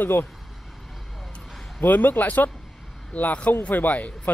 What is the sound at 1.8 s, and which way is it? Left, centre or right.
Speech, left.